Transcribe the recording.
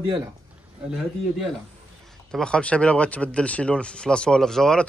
ديالها، الهدية ديالها. دابا خا مشى بلا بغات تبدل شي لون في la soie ولا في جوهره.